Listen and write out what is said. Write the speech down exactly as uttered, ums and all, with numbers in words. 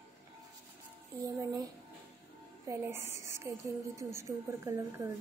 ये मैंने पहले स्केचिंग की थी, उसके ऊपर कलर कर।